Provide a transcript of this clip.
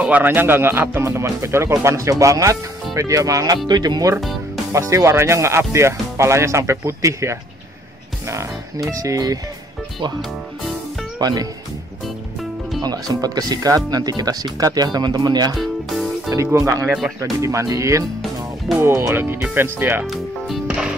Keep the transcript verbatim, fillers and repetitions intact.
Warnanya nggak nge-up teman-teman, kecuali kalau panasnya banget sampai dia mangap tuh jemur, pasti warnanya nge-up dia, kepalanya sampai putih ya. Nah ini si, wah apa nih? Oh, nggak sempat kesikat, nanti kita sikat ya teman-teman ya. Tadi gua nggak ngeliat pas lagi dimandiin. No, wow, lagi defense dia.